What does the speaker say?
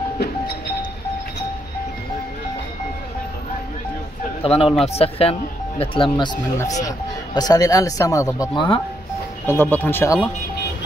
طبعا أول ما بتسخن بتلمس من نفسها، بس هذه الآن لسه ما ضبطناها، بنضبطها إن شاء الله.